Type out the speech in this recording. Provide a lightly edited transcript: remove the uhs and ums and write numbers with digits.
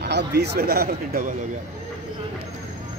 हाँ, 20 में था, डबल हो गया।